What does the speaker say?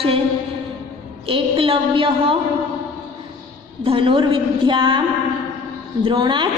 છે. એકલવ્ય ધનુર્વિદ્યામ.